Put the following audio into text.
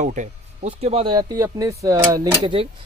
Out है। उसके बाद आ जाती है अपने लिंकेज।